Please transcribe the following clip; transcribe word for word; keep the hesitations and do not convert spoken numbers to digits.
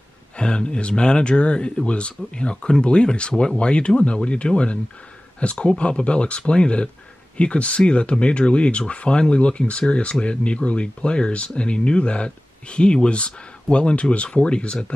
And his manager was, you know, couldn't believe it. He said, what, why are you doing that? What are you doing? And as Cool Papa Bell explained it, he could see that the major leagues were finally looking seriously at Negro League players, and he knew that he was well into his forties at that.